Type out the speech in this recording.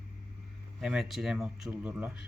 Hem etçil hem otçuldurlar.